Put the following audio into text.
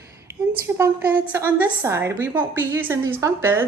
And two bunk beds on this side. We won't be using these bunk beds.